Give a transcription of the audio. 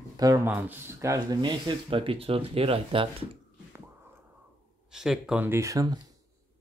Per month. Каждый месяц по 500 лир aidat. Check condition.